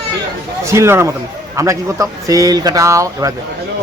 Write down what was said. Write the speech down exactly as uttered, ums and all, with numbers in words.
শিল নোড়ার মতন। আমরা কি করতাম, সেল কাটাও এবার।